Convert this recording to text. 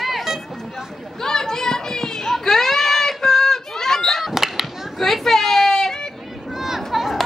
Good, Jamie! Good, Books! Lekker! Good, Faith!